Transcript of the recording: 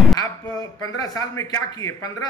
आप 15 साल में क्या किए? 15